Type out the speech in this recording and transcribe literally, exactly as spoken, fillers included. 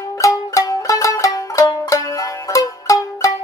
(no speech)